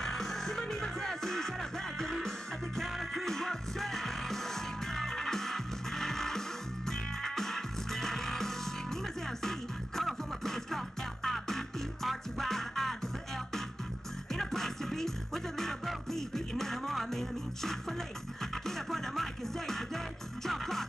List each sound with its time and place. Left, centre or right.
0.0 s music: centre
14.3 s music: centre